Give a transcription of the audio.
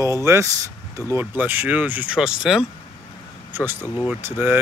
All this, the Lord bless you as you trust Him. Trust the Lord today.